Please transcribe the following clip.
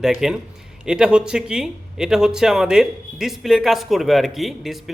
দেখেন এটা হচ্ছে কি, এটা হচ্ছে আমাদের ডিসপ্লের কাজ করবে আর কি। ডিসপ্লে।